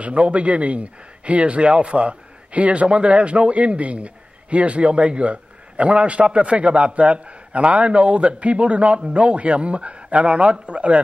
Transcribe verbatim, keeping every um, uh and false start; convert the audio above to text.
No beginning. He is the Alpha. He is the one that has no ending. He is the Omega. And when I stop to think about that, and I know that people do not know him and are not.